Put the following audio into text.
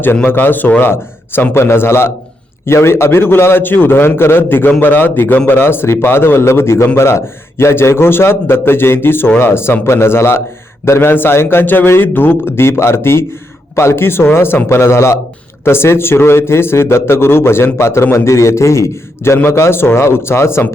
जन्मकाळ सोहळा संपन्न झाला. यावेळी अबीर गुलालाची उधळण करत दिगंबरा दिगंबरा श्रीपाद वल्लभ दिगंबरा या जयघोषात दत्त जयंती सोहळा संपन्न झाला. दरम्यान सायंकाळच्या वेळी धूप दीप आरती पालखी सोहळा संपन्न झाला. तसेच शिरोळ येथे श्री दत्तगुरु भजन पात्र मंदिर येथेही जन्मकाळ सोहळा उत्साहात संपन्न.